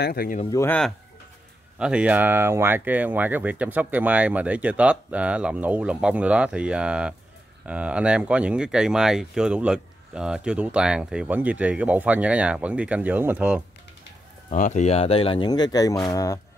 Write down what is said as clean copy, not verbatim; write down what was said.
Thì nhiều niềm vui ha. Đó thì ngoài cái việc chăm sóc cây mai mà để chơi Tết, làm nụ làm bông rồi đó, thì anh em có những cái cây mai chưa đủ lực, chưa đủ tàn thì vẫn duy trì cái bộ phân nha cả nhà, vẫn đi canh dưỡng bình thường. Đó, thì đây là những cái cây mà.